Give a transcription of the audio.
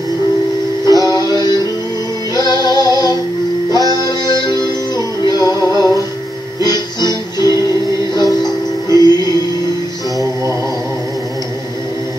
Hallelujah, hallelujah, it's in Jesus, He's the one.